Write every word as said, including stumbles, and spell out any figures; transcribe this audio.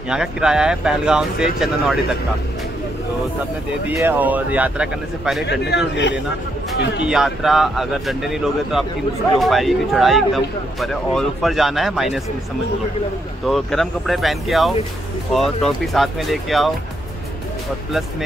यहाँ का किराया है पहलगाम से चंदनवाड़ी तक का, तो सबने दे दिए। और यात्रा करने से पहले डंडे जरूर ले लेना, क्योंकि यात्रा अगर डंडे नहीं लोगे तो आपकी मुश्किल हो पाएगी कि चढ़ाई एकदम ऊपर है और ऊपर जाना है माइनस में समझ लो। तो गर्म कपड़े पहन के आओ और टोपी साथ में लेके आओ और प्लस में।